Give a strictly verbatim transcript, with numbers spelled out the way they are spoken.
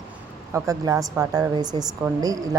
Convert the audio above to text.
ఒక glass water వేసేసుకోండి. ఇలా.